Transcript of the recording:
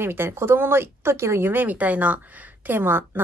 みたいな、子供の時の夢みたいなテーマ。